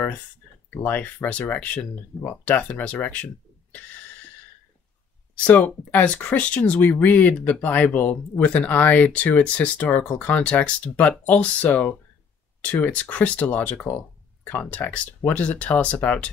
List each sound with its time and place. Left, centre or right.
0.8 s speech: left
5.4 s speech: centre